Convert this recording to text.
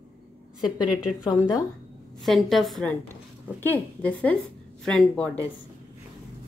Separated from the center front. Okay, this is front bodice.